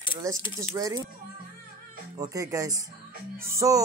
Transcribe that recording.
But let's get this ready. Okay, guys. So.